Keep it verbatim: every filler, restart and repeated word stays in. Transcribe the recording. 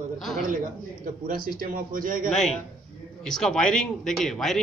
अगर पकड़ लेगा तो पूरा सिस्टम ऑफ हो जाएगा? नहीं, इसका वायरिंग देखिए, वायरिंग।